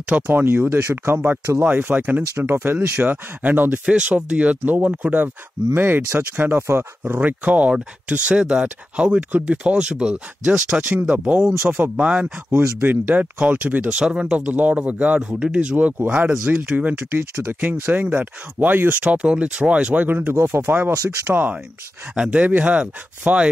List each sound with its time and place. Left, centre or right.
0.1 s speech: right
7.2 s speech: right
15.7 s speech: right
20.3 s speech: right
20.6 s speech: right
20.9 s speech: right
22.1 s speech: centre